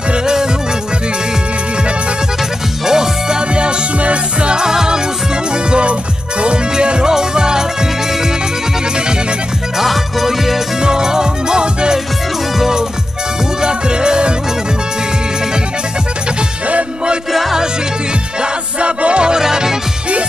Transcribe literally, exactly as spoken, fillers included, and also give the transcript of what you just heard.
Krenuti. Ostavljaš me samu s tugom, kom vjerovati? Ako jednom odeš s drugom, kuda krenuti? Nemoj tražiti da zaboravim.